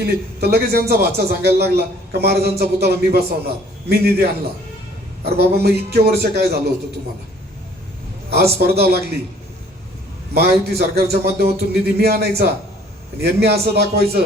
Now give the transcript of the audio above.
गेली तर लगेच यांचा भाचा सांगायला लागला का महाराजांचा पुतळा मी बसवणार, मी निधी आणला. अरे बाबा, मग इतके वर्ष काय झालं होतं तुम्हाला? आज स्पर्धा लागली, महायुती सरकारच्या माध्यमातून निधी मी आणायचा आणि यांनी असं दाखवायचं.